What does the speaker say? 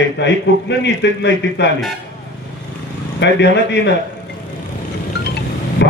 ही कुठनं नैतिकता आली? काय ध्यानात येईना.